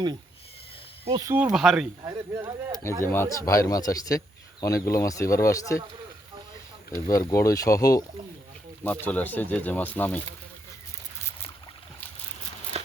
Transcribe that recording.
প্রচুর ভারী। এই যে মাছ, ভাইয়ের মাছ আসছে, অনেকগুলো মাছ এবারও আসছে। এবার গড়ই সহ মাছ চলে আসছে, যে যে মাছ নামে।